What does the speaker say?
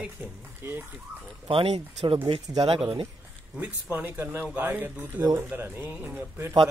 पानी थोड़ा मिक्स ज्यादा करो नहीं, मिक्स पानी करना है गाय के दूध के अंदर है नहीं, पेट।